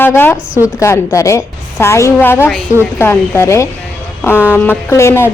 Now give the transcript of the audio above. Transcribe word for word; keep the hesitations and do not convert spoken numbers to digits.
ಸೂತ್ಕ ಅಂತಾರೆ, ಸಾಯುವಾಗ ಸೂತ್ಕ ಅಂತಾರೆ. ಮಕ್ಕಳೇನಾದ್ರು.